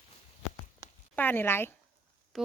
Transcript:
ป้านี่หลาย